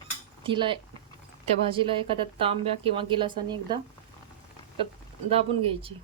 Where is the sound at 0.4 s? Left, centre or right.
Centre.